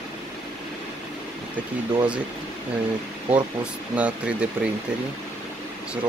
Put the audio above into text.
Такий дозик, корпус на 3D принтері.